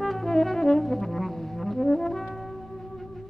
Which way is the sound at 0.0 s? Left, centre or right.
Centre.